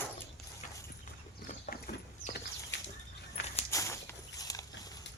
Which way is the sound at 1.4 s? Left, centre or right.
Left.